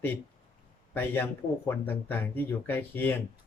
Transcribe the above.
ติด ไปยังผู้คนต่างๆ ที่อยู่ใกล้เคียง